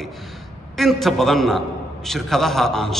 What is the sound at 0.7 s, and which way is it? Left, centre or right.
A man's voice, centre.